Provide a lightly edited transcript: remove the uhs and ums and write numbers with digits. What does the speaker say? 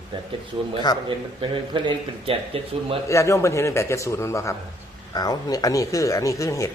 870เหมือน ครับ เพิ่นเห็นเป็น870เหมือน ญาติโยมเพิ่นเห็นเป็น870มันบ่ครับเอานี่อันนี้คือเหตุ